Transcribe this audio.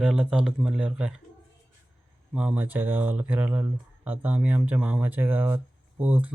फिरायला चालत म्हणल्यावर काय, मामाच्या गावाला फिरायला आलो. आता आम्ही आमच्या मामाच्या गावात पोहोचलो.